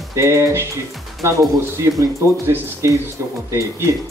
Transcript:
Teste, na Novociclo, em todos esses cases que eu contei aqui.